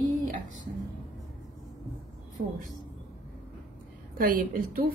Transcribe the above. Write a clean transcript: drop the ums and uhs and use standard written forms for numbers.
Reaction force. طيب، ال two.